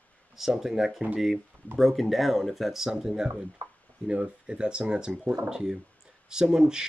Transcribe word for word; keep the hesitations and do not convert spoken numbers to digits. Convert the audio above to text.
something that can be broken down if that's something that would, you know, if, if that's something that's important to you. Someone